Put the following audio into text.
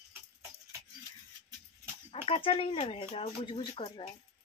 कच्चा नहीं ना रहेगा, गुज गुज कर रहा है।